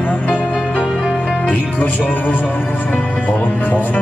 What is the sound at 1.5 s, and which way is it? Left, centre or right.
Music, left.